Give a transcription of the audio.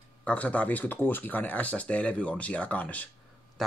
256 giganen SSD-levy on siellä kans.